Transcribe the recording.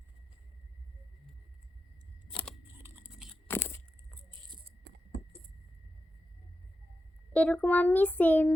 এরকম আমি সেম।